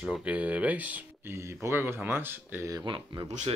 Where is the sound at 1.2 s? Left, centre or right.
Right.